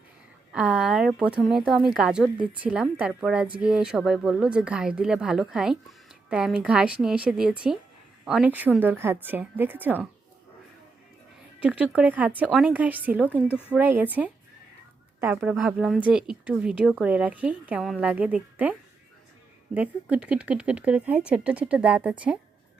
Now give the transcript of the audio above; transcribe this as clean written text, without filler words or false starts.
আর প্রথমে তো আমি গাজর দিচ্ছিলাম, তারপর আজকে সবাই বলল যে ঘাস দিলে ভালো খায়, তাই আমি ঘাস নিয়ে এসে দিয়েছি। অনেক সুন্দর খাচ্ছে, দেখেছো? টুকটুক করে খাচ্ছে। অনেক ঘাস ছিল কিন্তু ফুরাই গেছে। তারপরে ভাবলাম যে একটু ভিডিও করে রাখি, কেমন লাগে দেখতে। দেখো কুটকুট কুটকুট করে খায়, ছোট্ট ছোট্ট দাঁত আছে।